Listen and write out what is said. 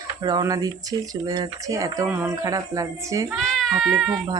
রওনা দিচ্ছে, চলে যাচ্ছে। এত মন খারাপ লাগছে, থাকলে খুব ভালো।